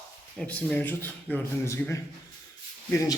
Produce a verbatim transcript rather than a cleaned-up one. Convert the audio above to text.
Hepsi mevcut gördüğünüz gibi. Birinci